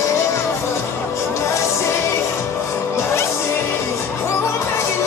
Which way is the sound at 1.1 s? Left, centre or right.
Left.